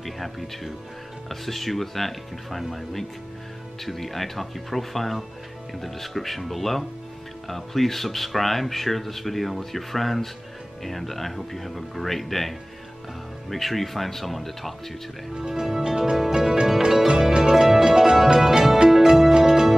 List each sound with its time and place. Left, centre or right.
1.3 s speech: centre
15.3 s speech: centre
15.8 s music: centre